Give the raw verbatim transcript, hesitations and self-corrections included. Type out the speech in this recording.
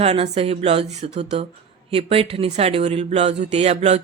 छान असं हे ब्लाऊज दिसत होतं. हे पैठणी साडीवरील ब्लाऊज होते. या ब्लाऊज.